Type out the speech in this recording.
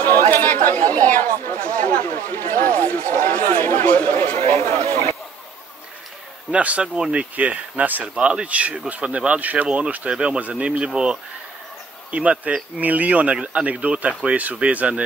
Naš sagovornik je Naser Balić. Gospodine Balić, evo ono što je veoma zanimljivo, imate milion anegdota koje su vezane